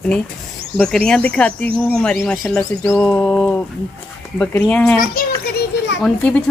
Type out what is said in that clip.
अपनी बकरियां दिखाती हूँ। हमारी माशाल्लाह से जो बकरियां हैं उनकी भी।